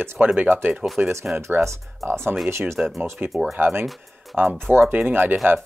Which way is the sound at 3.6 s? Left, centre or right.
Right.